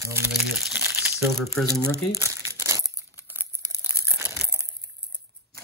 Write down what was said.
On the Silver Prizm rookie.